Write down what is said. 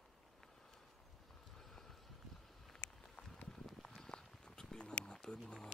Turbina na pewno.